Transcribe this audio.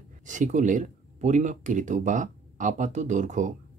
শিকলের পরিমাপকৃত বা আপাত দৈর্ঘ্য।